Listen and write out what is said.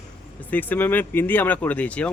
6 mm এর pin দিয়ে আমরা করে দিয়েছি। এবং